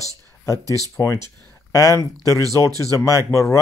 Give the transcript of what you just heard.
At this point, and the result is a magma.